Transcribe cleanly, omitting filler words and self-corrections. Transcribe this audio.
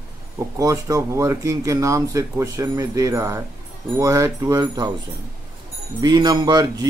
वो cost of working के नाम से क्वेश्चन में दे रहा है, वो है 12,000। B number.